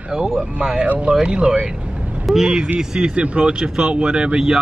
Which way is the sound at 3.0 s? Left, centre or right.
Right.